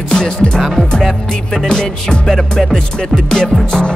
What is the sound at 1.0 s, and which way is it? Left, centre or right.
Music, centre.